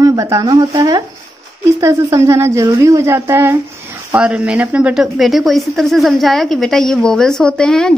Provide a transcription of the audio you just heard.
हमें बताना होता है, इस तरह से समझाना जरूरी हो जाता है। और मैंने अपने बेटे को इसी तरह से समझाया कि बेटा ये वोवेल्स होते हैं।